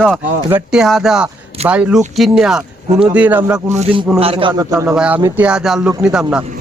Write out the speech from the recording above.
এবার টেহা দা ভাই লোক কিনিয়া কোনোদিন আমরা কোনোদিন কোনো কিছু করতাম না ভাই, আমি টেহা দা লোক নিতাম না।